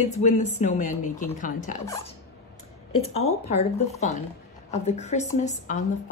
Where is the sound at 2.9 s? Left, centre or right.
Centre.